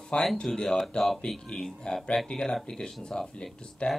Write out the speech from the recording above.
Fine, today our topic is practical applications of electrostat.